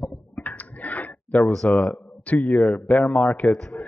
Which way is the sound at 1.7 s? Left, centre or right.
Left.